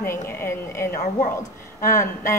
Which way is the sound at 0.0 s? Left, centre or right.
Left.